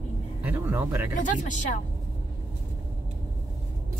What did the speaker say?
I don't know, but I got. No, that's Michelle.